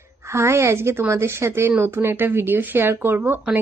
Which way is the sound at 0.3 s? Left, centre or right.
Right.